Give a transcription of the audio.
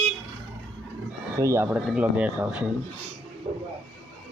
જોઈએ આપણે કેટલો ગેસ આવશે.